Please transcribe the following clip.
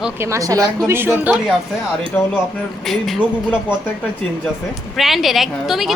ওকে, মাশাআল্লাহ, খুবই সুন্দর আছে। আর এটা হলো আপনার এই লোগোগুলো প্রত্যেকটা চেঞ্জ আছে, ব্র্যান্ডের একদমই।